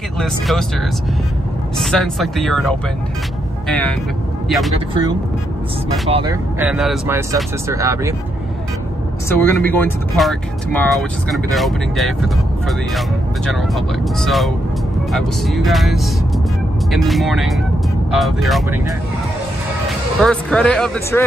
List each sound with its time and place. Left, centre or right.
0.2 s speech: centre
1.8 s speech: centre
6.0 s speech: centre
6.6 s speech: centre
9.3 s speech: centre
13.5 s speech: centre
20.2 s speech: centre